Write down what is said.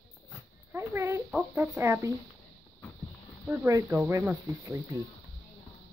Hi, Ray. Oh, that's Abby. Where'd Ray go? Ray must be sleepy.